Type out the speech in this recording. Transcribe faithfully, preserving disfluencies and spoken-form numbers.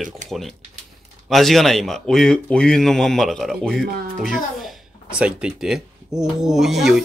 ここに。味がない今。お湯、お湯のまんまだから。お湯、お湯。さあ、いっていって。おー、いいよ。